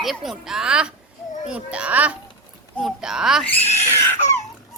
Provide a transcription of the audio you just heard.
রে পোঁটা পোঁটা পোঁটা।